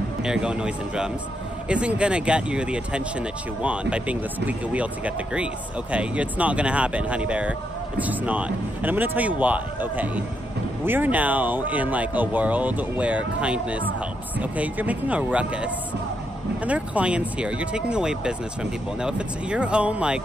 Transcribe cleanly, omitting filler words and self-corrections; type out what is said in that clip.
Ergo noise and drums, isn't gonna get you the attention that you want by being the squeaky wheel to get the grease, okay? It's not gonna happen, honey bear. It's just not. And I'm gonna tell you why, okay? We are now in like a world where kindness helps, okay? You're making a ruckus. And there are clients here. You're taking away business from people. Now, if it's your own like